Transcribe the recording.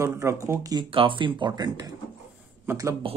रखो कि ये काफी इंपॉर्टेंट है, मतलब बहुत।